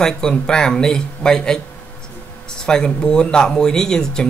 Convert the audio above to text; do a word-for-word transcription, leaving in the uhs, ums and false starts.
វ័យគុណប្រាំនេះ បី x ស្វ័យគុណបួនដកមួយនេះយើងចំ